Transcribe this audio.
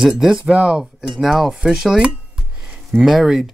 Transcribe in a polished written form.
This valve is now officially married.